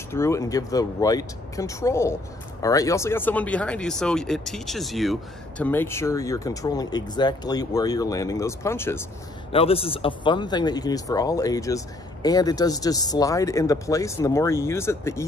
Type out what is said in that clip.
Through and give the right control. All right, you also got someone behind you, so it teaches you to make sure you're controlling exactly where you're landing those punches. Now, this is a fun thing that you can use for all ages, and it does just slide into place, and the more you use it, the